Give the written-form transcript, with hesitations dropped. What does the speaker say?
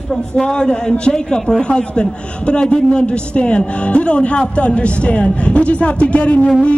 From Florida and Jacob, her husband, but I didn't understand. You don't have to understand. You just have to get in your knees.